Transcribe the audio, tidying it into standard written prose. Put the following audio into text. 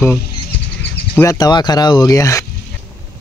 पूरा तवा खराब हो गया।